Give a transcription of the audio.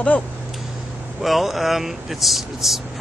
About? Well, it's